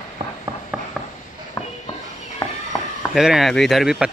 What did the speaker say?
देख रहे हैं अभी इधर भी।